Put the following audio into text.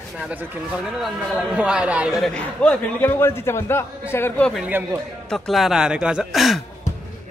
मादर खेल्नु सक्दैन, म आएर हारेको अरे। ओ फ्रेन्डली गेमको कसले जित्छ भन् त? सागर को फ्रेन्डली गेमको? तक्लाएर हारेको आज।